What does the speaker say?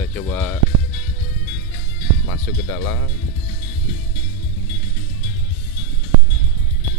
Kita coba masuk ke dalam.